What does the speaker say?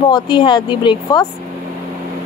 बहुत ही healthy breakfast.